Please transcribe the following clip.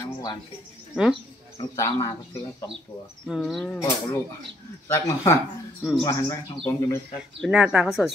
เมื่อวาน อืม ลูกสาวมาก็ซื้อให้สองตัว อืม พ่อกับลูกซักมา อืม วานไว้ของผมจะไม่ซัก ดูหน้าตาเขาสด